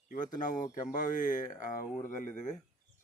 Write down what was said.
ಇವತ್ತು ನಾವು ಕೆಂಬಾವಿ ಊರದಲ್ಲಿದ್ದೀವಿ.